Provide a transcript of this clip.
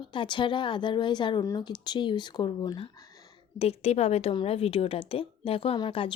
তাছাড়া আদারওয়াইজ আর অন্য কিচ্ছু ইউজ করব না। দেখতেই পাবে তোমরা ভিডিওটাতে। দেখো আমার কাজ।